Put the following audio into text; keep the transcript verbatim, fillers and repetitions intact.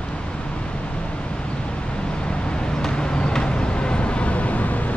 (no speech)